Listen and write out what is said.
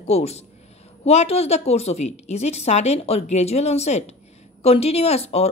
Course. What was the course of it? Is it sudden or gradual onset? Continuous or